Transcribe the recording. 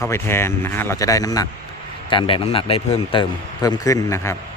เข้าไปแทนนะฮะเราจะได้น้ำหนัก การแบกน้ำหนักได้เพิ่มเติมเพิ่มขึ้นนะครับ